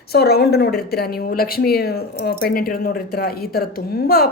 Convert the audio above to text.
So round ನೋಡಿರ್ತೀರ ನೀವು, Lakshmi pendant ಇರೋದು ನೋಡಿರ್ತೀರ. ಈ ಥರ ತುಂಬ.